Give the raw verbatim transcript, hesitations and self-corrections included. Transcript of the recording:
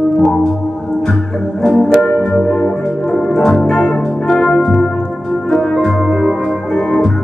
(no speech)